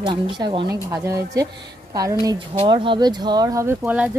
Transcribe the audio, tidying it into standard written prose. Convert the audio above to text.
ব্রাহ্মী শাক অনেক ভাজা হয়েছে, কারণ এই ঝড় হবে ঝড় হবে বলার।